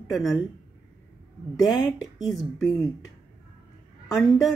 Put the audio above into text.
Tunnel that is built under.